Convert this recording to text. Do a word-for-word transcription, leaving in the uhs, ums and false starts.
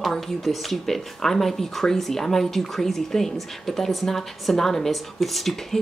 Are you this stupid? I might be crazy. I might do crazy things, but that is not synonymous with stupidity.